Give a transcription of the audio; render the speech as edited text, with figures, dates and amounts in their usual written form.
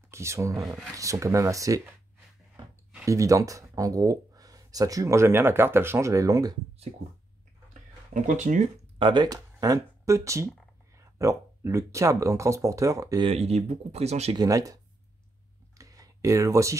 Qui sont quand même assez évidentes. En gros, ça tue. Moi, j'aime bien la carte, elle change, elle est longue. C'est cool. On continue avec un petit... Alors, le cab en transporteur, il est beaucoup présent chez Greenlight. Et le voici.